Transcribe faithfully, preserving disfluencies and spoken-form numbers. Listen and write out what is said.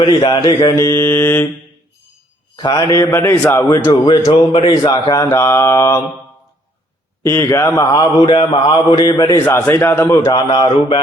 ပရိဒတိခဏီခန္ဓေပဋိစ္စဝိထုဝိထုံပဋိစ္စခန္ဓာ ဣကံမဟာဘူတမဟာဘူတိပဋိစ္စစိတ္တသမုဋ္ဌာနာရူပ။